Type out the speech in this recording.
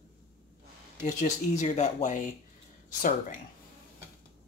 It's just easier that way serving.